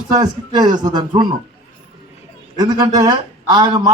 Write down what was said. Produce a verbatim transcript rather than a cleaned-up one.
Skip చేసేస్తా దాన్ని చూడను. ఎందుకంటే ఆయన.